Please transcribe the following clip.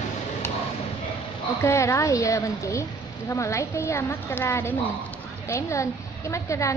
Ok rồi đó, thì giờ mình chỉ xong rồi lấy cái mascara để mình tém lên. Cái mascara.